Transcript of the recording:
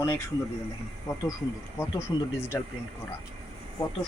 অনেক সুন্দর ডিজাইন দেখেন, কত সুন্দর, কত সুন্দর ডিজিটাল প্রিন্ট করা, কত।